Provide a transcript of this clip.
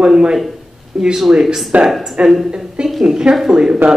One might usually expect, and thinking carefully about